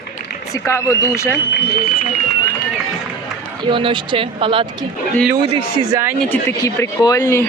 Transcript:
Цікаво дуже. Дивіться. І воно ще палатки. Люди всі зайняті, такі прикольні.